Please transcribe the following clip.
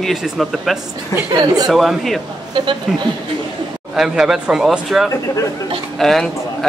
English is not the best, and so I'm here. I'm Herbert from Austria, and